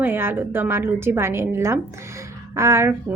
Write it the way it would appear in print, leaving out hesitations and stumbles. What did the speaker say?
এই আলুর দম আর লুচি বানিয়ে নিলাম। আর।